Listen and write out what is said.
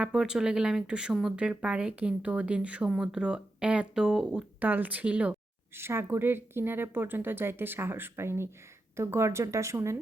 তারপর চলে গেলাম একটু সমুদ্রের পাড়ে, কিন্তু ওদিন সমুদ্র এত উত্তাল ছিল, সাগরের কিনারে পর্যন্ত যাইতে সাহস পাইনি। তো গর্জনটা শুনেন।